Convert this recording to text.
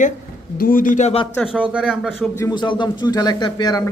দুইটা বাচ্চা সহকারে আমরা সবজি মুসালদম চুইঠাল একটা পেয়ার আমরা।